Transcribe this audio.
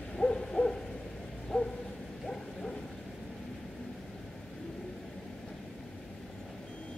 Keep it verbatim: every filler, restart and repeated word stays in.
(no speech)